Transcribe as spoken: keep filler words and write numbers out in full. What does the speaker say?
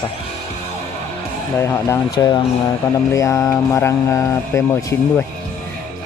Đây họ đang chơi bằng con âm ly Marantz pê em chín mươi.